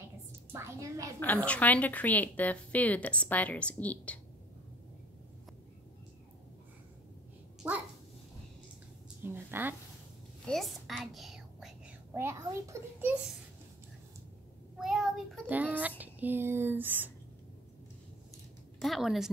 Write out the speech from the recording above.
Like a spider web. I'm trying to create the food that spiders eat. What? You got that? This, where are we putting this? Where are we putting this? That one is.